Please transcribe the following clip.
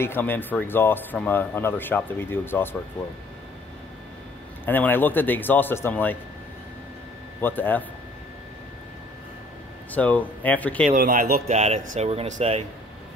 Come in for exhaust from another shop that we do exhaust work for. And then when I looked at the exhaust system, I'm like, what the F? So after Kayla and I looked at it, so we're gonna say,